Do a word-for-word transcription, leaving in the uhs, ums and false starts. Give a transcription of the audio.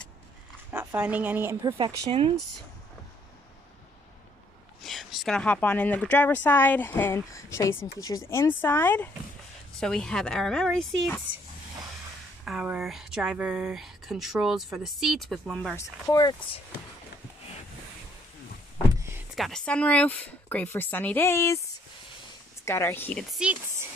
Not finding any imperfections. I'm just gonna hop on in the driver's side and show you some features inside. So we have our memory seats, our driver controls for the seats with lumbar support. It's got a sunroof, great for sunny days. It's got our heated seats.